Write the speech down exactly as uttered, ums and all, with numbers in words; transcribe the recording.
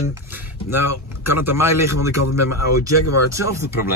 Nou, kan het aan mij liggen, want ik had het met mijn oude Jaguar hetzelfde probleem.